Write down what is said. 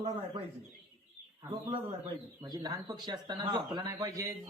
नाही पाहिजे, झोपलाच नाही पाहिजे. म्हणजे लहान पक्षी असताना झोपला नाही पाहिजे.